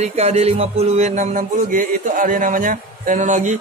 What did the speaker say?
KD50W660G itu ada yang namanya teknologi.